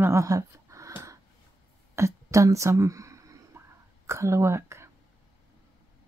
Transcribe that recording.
I'll have done some colour work.